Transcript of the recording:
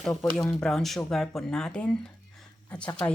Ito po yung brown sugar po natin. At saka